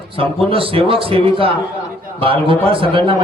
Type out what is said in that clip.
संपूर्ण सेवक सेविका बालगोपाल सगळ्यांना.